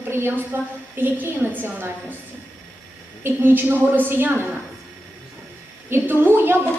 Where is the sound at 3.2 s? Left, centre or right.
Right.